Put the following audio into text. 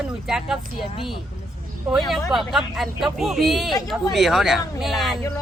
หนูจักกับเสียบี้ โอ้ยยังกอกับอันกับคู่บี้ ผู้บี้เขาเนี่ย แม่น